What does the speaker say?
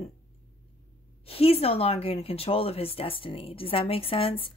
He's no longer in control of his destiny. Does that make sense?